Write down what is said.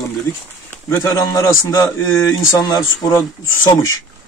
Dedik. Veteranlar aslında insanlar spora susamış.